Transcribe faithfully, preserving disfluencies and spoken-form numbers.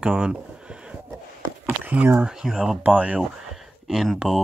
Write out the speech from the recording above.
On here you have a bio in both.